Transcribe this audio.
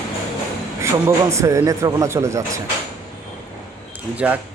শম্ভুগঞ্জ হয়ে নেত্রকোনা চলে যাচ্ছে। যাক।